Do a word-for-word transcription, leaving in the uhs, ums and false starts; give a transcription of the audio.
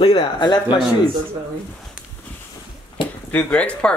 Look at that. I left my shoes. Dude, Greg's part.